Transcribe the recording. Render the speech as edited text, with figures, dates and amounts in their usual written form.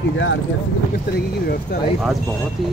की जाए आरपीएससी की, तो किस तरीके की व्यवस्था रही? आज बहुत ही।